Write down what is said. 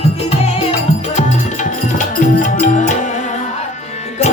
देऊ.